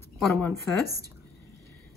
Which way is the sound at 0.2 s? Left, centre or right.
Centre.